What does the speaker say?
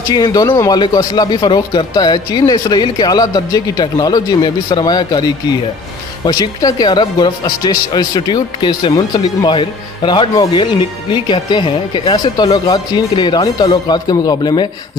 चीन इन दोनों ममालिक को असला भी फ़रोख्त करता है। चीन ने इसराइल के आला दर्जे की टेक्नोलॉजी में भी सरमायाकारी की है। वाशिंगटन के अरब गल्फ इंस्टीट्यूट के से मुंसलिक माहिर राहत मोगेल निकली कहते हैं कि ऐसे ताल्लुकात चीन के लिए ईरानी ताल्लुकात के मुकाबले में।